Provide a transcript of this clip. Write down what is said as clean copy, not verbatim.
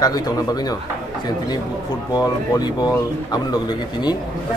Kagwi tongna bagwino chwng tini football, volleyball aboni logi logi tini.